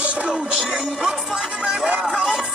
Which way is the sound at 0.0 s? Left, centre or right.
Right.